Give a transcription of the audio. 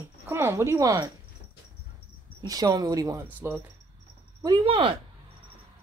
Come on, what do you want? He's showing me what he wants. Look. What do you want?